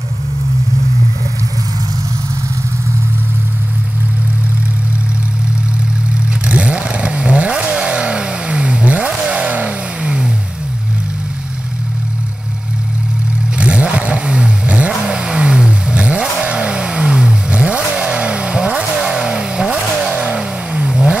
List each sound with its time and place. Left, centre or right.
6.4 s vehicle: centre
13.6 s vehicle: centre